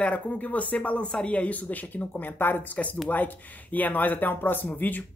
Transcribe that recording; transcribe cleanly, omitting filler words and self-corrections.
Como que você balançaria isso? Deixa aqui no comentário, não esquece do like e é nóis, até um próximo vídeo.